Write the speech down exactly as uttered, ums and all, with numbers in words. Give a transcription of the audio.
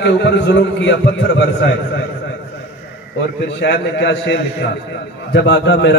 के ऊपर जुल्म किया, पत्थर बरसाए। और फिर शायर ने क्या शेर लिखा, जब आका मेरा।